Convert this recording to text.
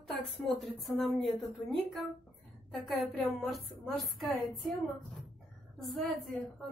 Так смотрится на мне эта туника. Такая прям морская тема. Сзади.